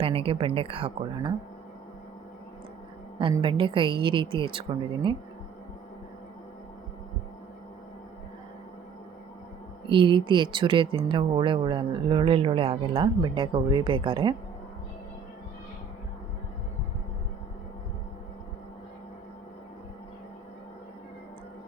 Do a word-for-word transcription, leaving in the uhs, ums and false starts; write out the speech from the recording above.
ಪ್ಯಾನಿಗೆ ಬೆಂಡೆಕಾಯಿ ಹಾಕ್ಕೊಳ್ಳೋಣ. ನಾನು ಬೆಂಡೆಕಾಯಿ ಈ ರೀತಿ ಹೆಚ್ಕೊಂಡಿದ್ದೀನಿ. ಈ ರೀತಿ ಹೆಚ್ಚುರಿಯೋದ್ರಿಂದ ಹೋಳೆ ಹೋಳೆ ಲೋಳೆ ಲೋಳೆ ಆಗಲ್ಲ ಬೆಂಡೆಕಾಯಿ ಹುರಿಬೇಕಾದ್ರೆ.